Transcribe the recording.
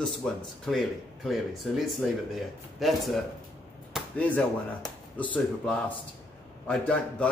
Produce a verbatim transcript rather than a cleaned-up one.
This wins, clearly, clearly. So let's leave it there. That's it. There's our winner, the Superblast. I don't,